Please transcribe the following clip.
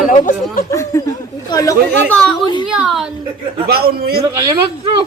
Kala ko babaon yan. Ibaon mo yan. Nakalimot ko.